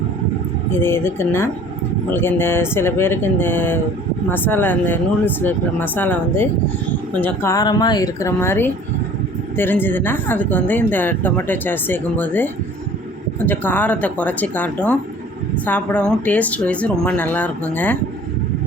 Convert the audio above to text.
இது எதுக்குன்னா, உங்களுக்கு இந்த சில பேருக்கு இந்த மசாலா, இந்த நூடுல்ஸில் இருக்கிற மசாலா வந்து கொஞ்சம் காரமாக இருக்கிற மாதிரி தெரிஞ்சுதுன்னா, அதுக்கு வந்து இந்த டொமேட்டோ சாஸ் சேர்க்கும்போது கொஞ்சம் காரத்தை குறைச்சி காட்டும். சாப்பிடவும் டேஸ்ட் வைஸும் ரொம்ப நல்லா இருக்குங்க.